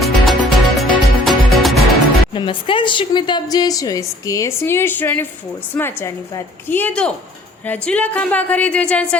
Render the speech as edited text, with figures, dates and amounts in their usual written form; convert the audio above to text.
નમસ્કાર દર્શક મિત્રો, આપ જોઈ છો એસકેએસ ન્યૂઝ 24. સમાચારની વાત કરીએ તો રાજુલા ખાંભા ખરીદ વેચાણ.